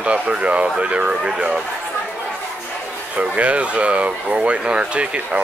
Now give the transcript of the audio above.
Top of their job. They do a real good job. So guys, we're waiting on our ticket. I'll